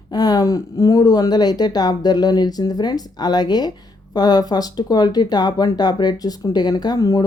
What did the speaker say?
300 అయితే టాప్ ధరలో నిలిచింది ఫ్రెండ్స్. అలాగే first quality top and top rate చూసుకుంటే కనుక 3.